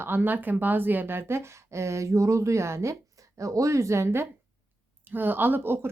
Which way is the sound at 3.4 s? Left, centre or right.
Right.